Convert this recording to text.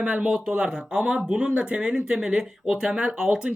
Temel mottolardan. Ama bunun da temelin temeli o temel altın.